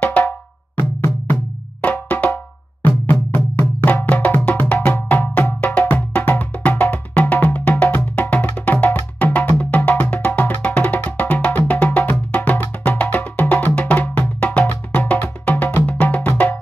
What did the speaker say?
(no speech)